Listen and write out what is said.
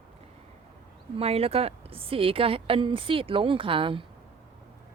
ไหม้แล้วก็สีก็อันซีดลงค่ะ